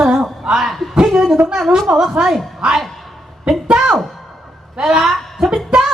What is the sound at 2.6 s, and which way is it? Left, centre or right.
Speech, right.